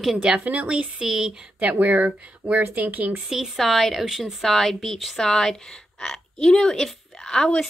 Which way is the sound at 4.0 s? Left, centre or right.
Centre.